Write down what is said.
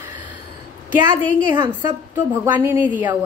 क्या देंगे हम, सब तो भगवान ने नहीं दिया हुआ.